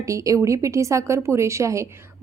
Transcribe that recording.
एवढी पिठी साखर पुरेशी आहे.